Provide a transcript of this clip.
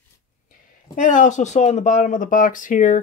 And I also saw on the bottom of the box here,